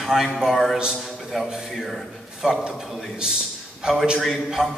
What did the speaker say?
Behind bars without fear. Fuck the police. Poetry, punk.